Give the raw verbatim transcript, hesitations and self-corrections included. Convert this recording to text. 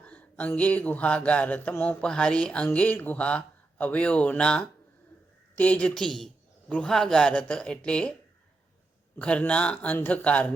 અંગે ગુહાગાર તમોપહારી, અંગે ગુહા અવયવોના તેજથી, ગૃહાગારત એટલે ઘરના અંધકાર.